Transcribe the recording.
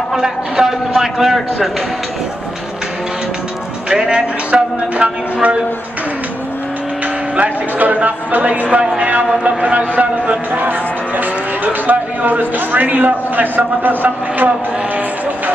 A lap to go for Michael Eriksson. Then Andrew Sutherland coming through. Vlasic's got enough of a lead right now on Lachlan O'Sullivan. Looks like the order's pretty locked unless someone does something wrong.